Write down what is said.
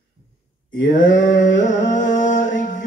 يا.